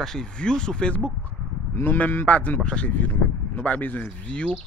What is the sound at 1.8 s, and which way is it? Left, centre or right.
Speech, left.